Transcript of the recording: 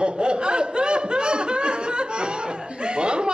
Mano.